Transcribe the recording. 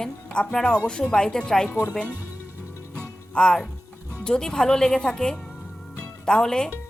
আপনারা অবশ্যই বাড়িতে ট্রাই করবেন। আর যদি ভালো লেগে থাকে তাহলে।